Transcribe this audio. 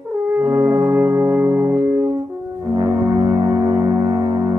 (no speech)